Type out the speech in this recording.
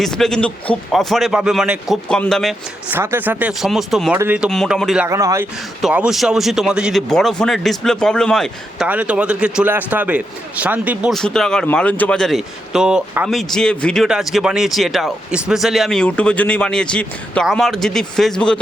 Display কিন্তু খুব অফারে পাবে, মানে খুব কম দামে। সাথে সাথে সমস্ত মডেলই তো মোটামুটি লাগানো হয়। তো অবশ্যই অবশ্যই তোমাদের যদি বড় ফোনের ডিসপ্লে প্রবলেম হয়, তাহলে তোমাদেরকে চলে আসতে হবে শান্তিপুর সূত্রাগড় মালঞ্চ বাজারে। তো আমি যে ভিডিওটা আজকে বানিয়েছি, এটা স্পেশালি আমি ইউটিউবের জন্যই বানিয়েছি। তো আমার যদি ফেসবুকে।